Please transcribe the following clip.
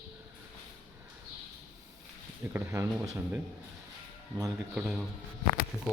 ఇక్కడ hand wash అండి. మనకి ఇక్కడ ఇంకో.